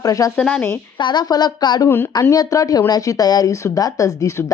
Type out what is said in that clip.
प्रशासनाने साधा फलक काढून अन्यत्र ठेवण्याची तयारी सुद्धा तसदी सुद्धा.